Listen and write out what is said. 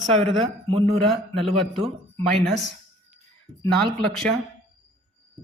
1340 minus 4 lakh.